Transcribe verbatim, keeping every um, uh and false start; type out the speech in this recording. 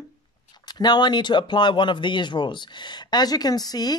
Now I need to apply one of these rules. As you can see,